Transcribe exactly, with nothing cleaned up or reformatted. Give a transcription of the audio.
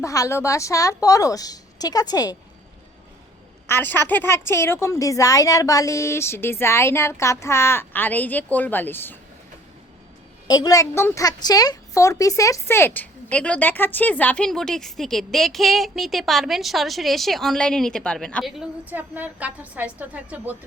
ভালোবাসার পরশ, ঠিক আছে? আর সাথে থাকছে এরকম ডিজাইনার বালিশ, ডিজাইনার কাঁথা, আর এই যে কোল বালিশ। এগুলো একদম থাকছে ফোর পিসের সেট। এগুলো দেখাচ্ছি জাফিন বুটিক্স থেকে, দেখে নিতে পারবেন, সরাসরি এসে অনলাইনে নিতে পারবেন। এগুলো হচ্ছে আপনার কাঁথার সাইজটা থাকছে।